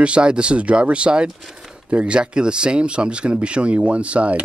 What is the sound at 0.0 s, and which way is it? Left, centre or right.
Speech, right.